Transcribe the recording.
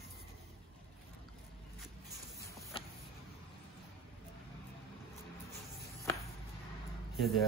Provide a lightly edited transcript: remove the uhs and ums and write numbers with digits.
Here there.